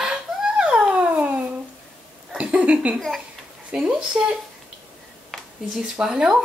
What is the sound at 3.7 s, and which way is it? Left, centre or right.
Speech, centre.